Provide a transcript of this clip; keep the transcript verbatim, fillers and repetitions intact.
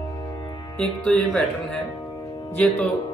एक तो ये पैटर्न है, ये तो।